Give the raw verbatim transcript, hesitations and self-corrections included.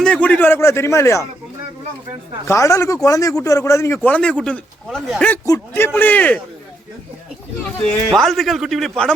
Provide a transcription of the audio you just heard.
குழந்தைய கூட்டிட்டு வரக்கூடாது தெரியுமா இல்லையா? கடலுக்கு குழந்தைய கூட்டிட்டு வரக்கூடாது. நீங்க குழந்தைய கூட்டு வந்து, ஏய், குட்டி புலி, வாழ்த்துக்கள் குட்டி புலி. படம்.